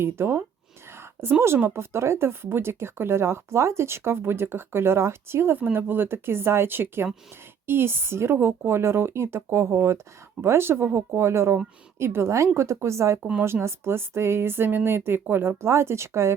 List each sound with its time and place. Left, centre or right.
0.0 s a woman's voice: right